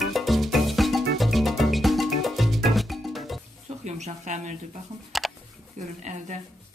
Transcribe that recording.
Çox yumşaq xəmirdir. Baxın, görün əldə.